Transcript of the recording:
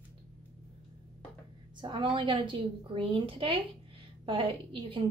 So I'm only going to do green today, but you can